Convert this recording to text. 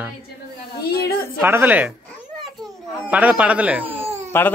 పడదలే, పడదలే, పడదు.